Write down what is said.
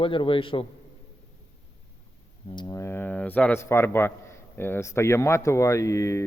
Колір вийшов. Зараз фарба стає матова і.